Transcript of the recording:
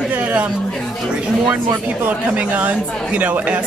That more and more people are coming on, you know,